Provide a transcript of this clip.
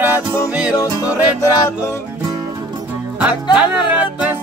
Rato miro tu retrato, a cada rato.